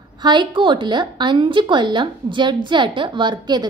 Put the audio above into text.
ഹൈക്കോർട്ടിൽ 5 കൊല്ലം ജഡ്ജായിട്ട് work ചെയ്തിട്ടുണ്ട്.